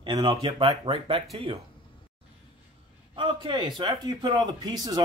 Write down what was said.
And then I'll get right back to you. Okay, so after you put all the pieces